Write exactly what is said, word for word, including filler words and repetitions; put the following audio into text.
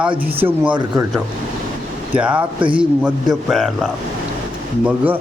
आधीच मर्कट, त्यातही मद्य प्यायला. मग.